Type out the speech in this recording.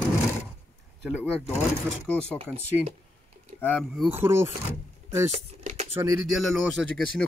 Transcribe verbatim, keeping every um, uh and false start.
Dat julle ook daar die verskil sal kan sien. Um, hoe grof is, ons gaan hierdie dele los dat jy kan sien hoe.